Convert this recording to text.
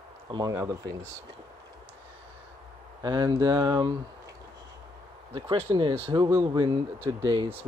among other things. And the question is, who will win today's